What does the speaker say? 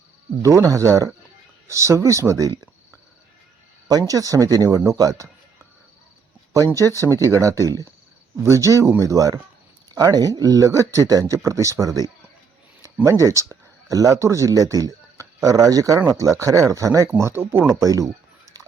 2026मधील पंचायत समिती निवडणुकात पंचायत समिती गणातील विजयी उमेदवार आणि लगतचे त्यांचे प्रतिस्पर्धी, म्हणजेच लातूर जिल्ह्यातील राजकारणातला खऱ्या अर्थानं एक महत्त्वपूर्ण पैलू.